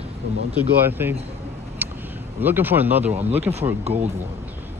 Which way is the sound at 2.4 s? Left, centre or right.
Centre.